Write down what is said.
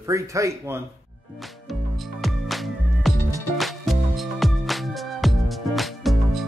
Pretty tight one.